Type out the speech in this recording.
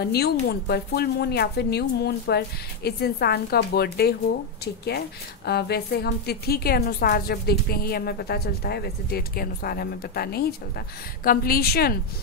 New moon पर, full moon या फिर न्यू मून पर इस इंसान का बर्थडे हो, ठीक है। वैसे हम तिथि के अनुसार जब देखते हैं ये हमें पता चलता है, वैसे डेट के अनुसार हमें पता नहीं चलता। कंप्लीशन।